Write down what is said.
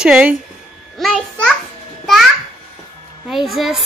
Jij? Mijn zuster. Mijn zus.